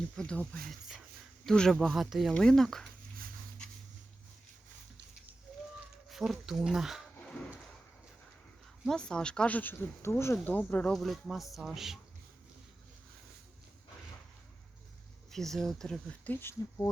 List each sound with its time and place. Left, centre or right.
0.2 s speech: centre
0.7 s speech: centre
1.5 s speech: centre
1.7 s speech: centre
2.3 s speech: centre
6.1 s speech: centre
8.9 s speech: centre
9.5 s speech: left
10.0 s speech: left
10.4 s speech: left
10.9 s speech: centre
15.3 s speech: centre
16.2 s speech: left